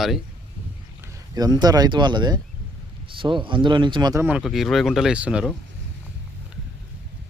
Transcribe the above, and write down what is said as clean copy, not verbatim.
ఇదంతా రైతు వాళ్ళదే. సో అందులో నుంచి మాత్రం మనకు ఒక 20 గుంటలే ఇస్తున్నారు.